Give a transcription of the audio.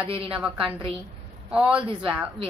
There in our country. All these we